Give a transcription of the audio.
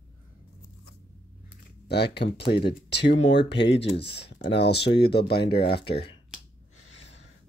That completed 2 more pages, and I'll show you the binder after.